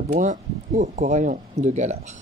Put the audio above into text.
Boin, oh, Corayon de Galar.